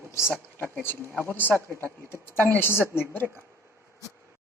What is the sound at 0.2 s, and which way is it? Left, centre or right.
Speech, left.